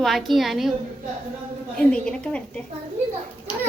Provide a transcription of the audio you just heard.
ബാക്കി ഞാൻ എന്തെങ്കിലുമൊക്കെ വരട്ടെ.